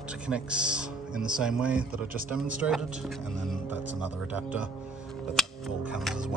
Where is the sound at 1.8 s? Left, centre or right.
Right.